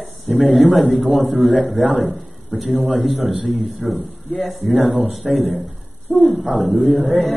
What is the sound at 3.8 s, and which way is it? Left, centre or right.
Speech, right.